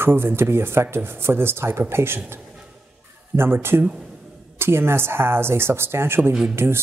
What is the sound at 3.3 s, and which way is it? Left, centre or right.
Speech, right.